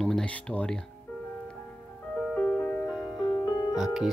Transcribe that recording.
Nome na história. Aqui.